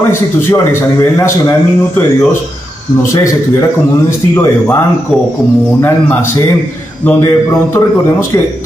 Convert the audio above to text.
Las instituciones a nivel nacional, Minuto de Dios, no sé, se tuviera como un estilo de banco, como un almacén, donde de pronto recordemos que